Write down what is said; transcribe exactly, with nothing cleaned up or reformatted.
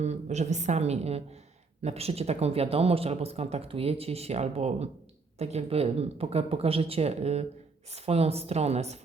Że Wy sami napiszecie taką wiadomość, albo skontaktujecie się, albo tak jakby poka- pokażecie swoją stronę,